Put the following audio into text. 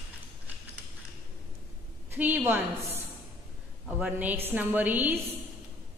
Three ones. Our next number is